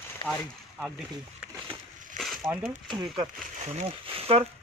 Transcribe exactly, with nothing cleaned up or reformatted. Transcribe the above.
आ रही आग दिख रही। ऑन करो। कर। सुनो। कर।